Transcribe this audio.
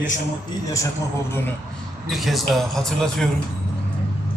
Yaşamak değil, yaşatmak olduğunu bir kez daha hatırlatıyorum.